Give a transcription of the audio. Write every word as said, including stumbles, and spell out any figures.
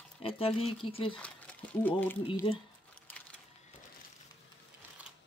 At der lige gik lidt uorden i det.